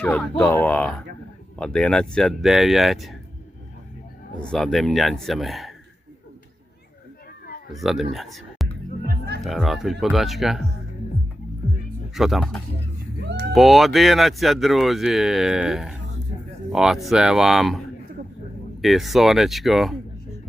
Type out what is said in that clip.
Чудово. 11-9. За демнянцями. За демнянцями. Каратель подачка. Що там? По 11, друзі. Оце вам і сонечко.